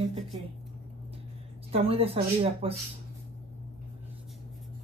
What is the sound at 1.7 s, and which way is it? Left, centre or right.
Speech, centre.